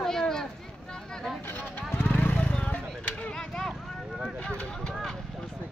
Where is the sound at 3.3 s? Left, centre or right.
Centre.